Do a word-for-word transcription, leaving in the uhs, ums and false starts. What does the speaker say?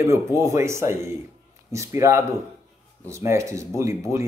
Meu povo, é isso aí. Inspirado nos mestres Bule Bule.